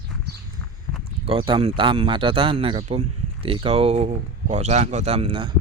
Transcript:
ก็ทำตามมาตรฐานนะครับผมที่เขาก่อสร้างก็ทำนะ